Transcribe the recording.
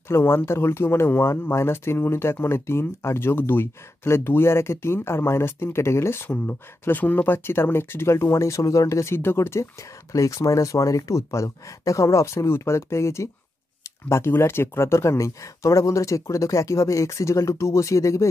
তাহলে 1 তার whole cube মানে 1 মাইনাস 3 গুণিত 1 মানে 3 আর যোগ 2, তাহলে 2 আর 1 3 আর মাইনাস 3 কেটে গেলে 0, তাহলে 0 পাচ্ছি। তার মানে x equal to 1 এই সমীকরণটাকে সিদ্ধ করছে। তাহলে এক্স মাইনাস ওয়ানের একটি উৎপাদক। দেখো আমরা অপশান বি উৎপাদক পেয়ে গেছি, বাকিগুলো আর চেক করার দরকার নেই। তোমরা বন্ধুরা চেক করে দেখো, একইভাবে x equal to 2 বসিয়ে দেখবে।